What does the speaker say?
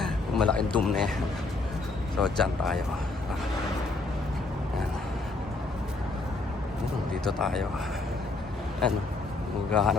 Yung malaking dome na yan. So, dyan tayo. Ayan. Dito tayo. Ano, maghahanap.